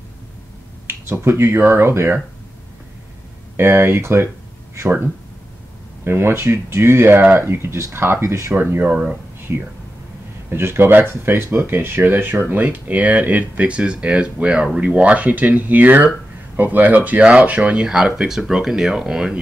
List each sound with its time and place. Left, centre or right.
0.8 s speech: right
3.5 s speech: right
6.0 s speech: right; by 19.4 s centre